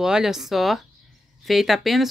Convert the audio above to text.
Olha só, feita apenas